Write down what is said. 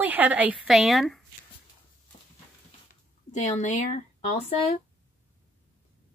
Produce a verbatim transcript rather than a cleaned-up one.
We have a fan down there also.